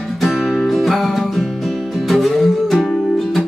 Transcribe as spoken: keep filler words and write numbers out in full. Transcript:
Oh.